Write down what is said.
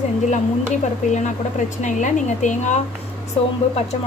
செஞ்சிடலாம். முந்திரி பருப்பு இல்லைனா கூட பிரச்சனை இல்லை. நீங்கள் தேங்காய், சோம்பு, பச்சை